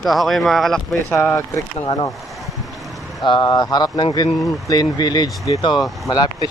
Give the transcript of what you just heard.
Ito ako yung mga kalakbay sa creek ng ano, harap ng Green Plain Village dito. Malapit.